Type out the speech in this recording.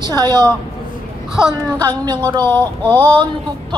하여 큰 강명으로 온 국토.